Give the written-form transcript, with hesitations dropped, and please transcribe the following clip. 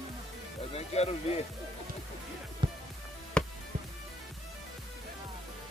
Eu nem quero ver.